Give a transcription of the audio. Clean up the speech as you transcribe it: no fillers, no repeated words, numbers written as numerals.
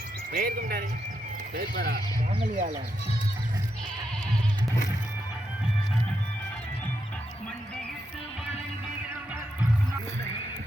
போயிருக்க மாட்டாரு, போயிருப்பாரா? வாங்கலையால.